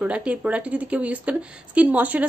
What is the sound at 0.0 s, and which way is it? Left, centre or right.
A woman's voice, centre.